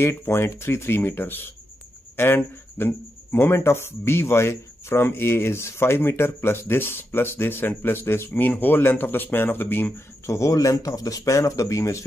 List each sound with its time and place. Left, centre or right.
0.0 s speech: left